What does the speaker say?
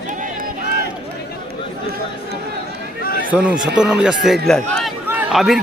Sonu 17 number jersey player Abir.